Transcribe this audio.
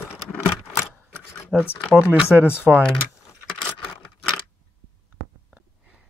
That's oddly satisfying.